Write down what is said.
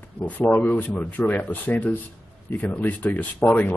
or flywheels, you want to drill out the centres, you can at least do your spotting.